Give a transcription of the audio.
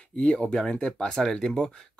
Y obviamente pasar el tiempo.